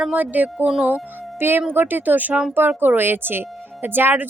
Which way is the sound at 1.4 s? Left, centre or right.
Right.